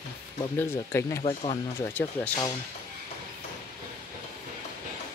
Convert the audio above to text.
Bơm nước rửa kính này vẫn còn rửa trước rửa sau này.